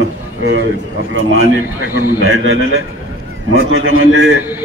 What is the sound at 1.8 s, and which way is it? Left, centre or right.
Speech, left.